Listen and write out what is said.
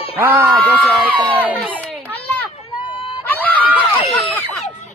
Ah, Josie items.